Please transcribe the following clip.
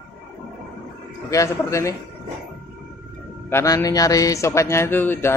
Oke ya, seperti ini. Karena ini nyari soketnya itu tidak